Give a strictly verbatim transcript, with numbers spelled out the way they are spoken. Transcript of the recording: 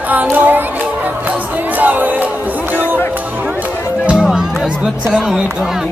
I know the best things I will do is pretend we don't.